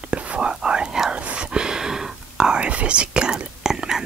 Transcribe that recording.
for our health, our physical and mental.